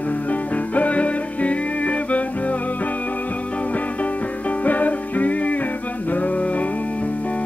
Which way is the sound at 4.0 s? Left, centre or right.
Left.